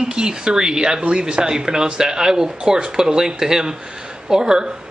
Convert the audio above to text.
Inky3, I believe is how you pronounce that. I will, of course, put a link to him or her.